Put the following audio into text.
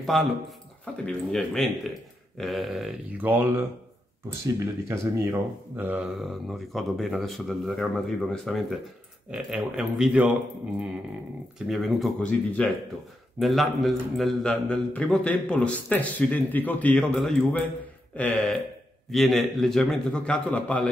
Palo. Fatemi venire in mente il gol possibile di Casemiro, non ricordo bene adesso del Real Madrid, onestamente è un video che mi è venuto così di getto. Nel primo tempo lo stesso identico tiro della Juve viene leggermente toccato, la palla.